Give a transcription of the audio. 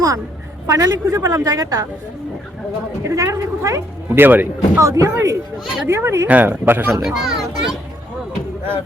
Finally খুঁজে পেলাম জায়গাটা। এটা জায়গাটা কোথায়? দিয়াবাড়ি। ও, দিয়াবাড়ি। এটা দিয়াবাড়ি? হ্যাঁ, বাসার সামনে।